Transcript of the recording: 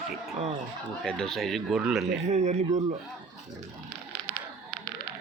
పెద్ద సైజు గొర్రెలు అన్నీ. ఇవన్నీ గొర్రెలు.